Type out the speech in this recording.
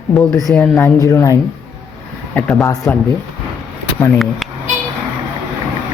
বলতেছে 909 একটা বাস লাগবে, মানে।